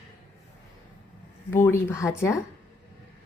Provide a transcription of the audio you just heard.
বড়ি ভাজা।